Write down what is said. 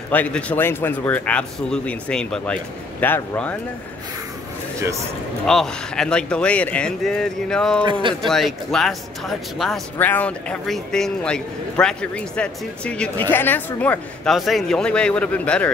Like, the Chilean twins were absolutely insane, but like that run, just oh, and like the way it ended, you know, it's like last touch, last round, everything, like bracket reset 2-2. You can't ask for more. I was saying the only way it would have been better.